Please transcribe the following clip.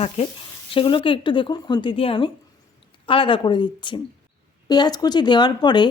থাকে, সেগুলোকে একটু দেখুন খুন্তি দিয়ে আমি আলাদা করে দিচ্ছি। পেঁয়াজ কুচি দেওয়ার পরে।